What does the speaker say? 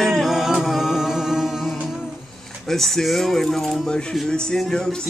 Se we na mbe shù si ndùb si.